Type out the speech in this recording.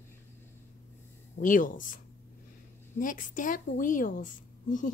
Wheels. Next step, wheels.